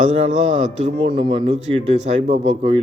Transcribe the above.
அதனால தான் திரும்பவும் நம்ம 108 சாய்பாபா கோயில்.